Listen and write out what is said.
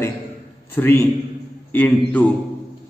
Three into.